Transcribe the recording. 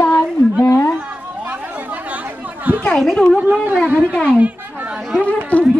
กันนะ พี่ไก่ไม่ดูลูกๆเลยอะคะพี่ไก่ ลูกๆ